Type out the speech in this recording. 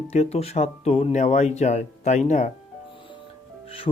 তেতো স্বাদ তো নেওয়াই যায়, তাই না?